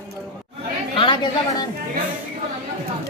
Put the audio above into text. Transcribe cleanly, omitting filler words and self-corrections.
खाना कैसा बना है?